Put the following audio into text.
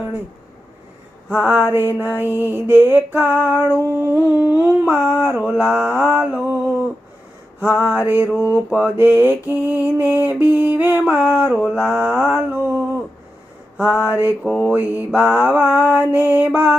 હારે નહીં દેખાડું મારો લાલો, હારે રૂપ દેખીને બીવે મારો લાલો, હારે કોઈ બાવાને.